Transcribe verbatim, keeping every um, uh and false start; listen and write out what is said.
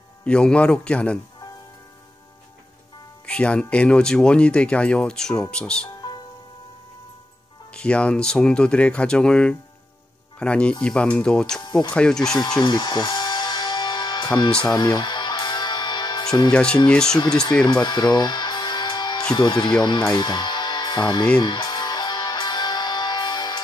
영화롭게 하는 귀한 에너지원이 되게 하여 주옵소서. 귀한 성도들의 가정을 하나님 이 밤도 축복하여 주실 줄 믿고 감사하며 존귀하신 예수 그리스도의 이름 받들어 기도드리옵나이다. 아멘.